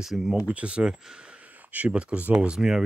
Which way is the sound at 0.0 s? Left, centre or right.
Centre.